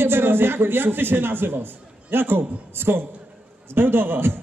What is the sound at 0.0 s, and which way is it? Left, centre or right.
A man's voice, right.